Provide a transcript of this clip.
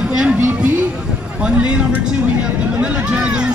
MVP. On lane number 2, we have the Manila Dragons.